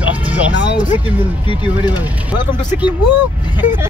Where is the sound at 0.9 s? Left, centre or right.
Centre.